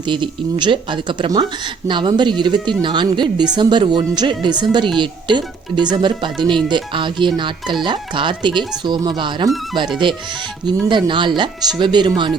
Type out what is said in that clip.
தேதி இன்று. அதுக்கப்புறமா November 24, December 1, December 8, December 15 ஆகிய நாட்களில் கார்த்திகை சோமவாரம் வருது. இந்த நாளில் சிவபெருமானுக்கு.